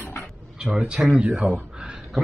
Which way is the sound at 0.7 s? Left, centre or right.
Centre.